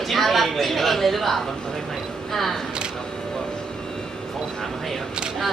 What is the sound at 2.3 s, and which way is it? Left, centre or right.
Music, centre.